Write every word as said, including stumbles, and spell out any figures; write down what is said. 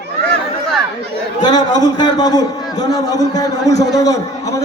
জনাব আবুল খায়ের বাবুল, জনাব আবুল খায়ের বাবুল সওদাগর আমাদের।